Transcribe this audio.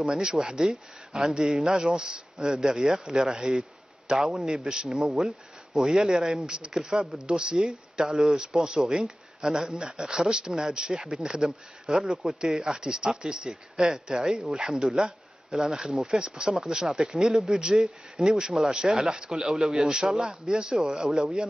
مانيش وحدي، عندي une agence derrière اللي راهي تعاونني باش نمول، وهي اللي راهي مستكلفه بال dossier تاع le sponsoring. أنا خرجت من هذا الشيء، حبيت نخدم غير le côté artistique. artistique. آه تاعي، والحمد لله رانا نخدموا فيه. c'est pour ça ما نقدرش نعطيك ni le budget ni واش من la chaîne. على تكون الأولوية؟ وان شاء الله bien sûr أولوية.